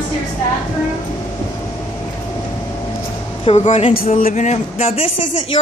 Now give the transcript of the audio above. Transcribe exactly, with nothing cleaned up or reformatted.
Downstairs bathroom. So we're going into the living room. Now this isn't your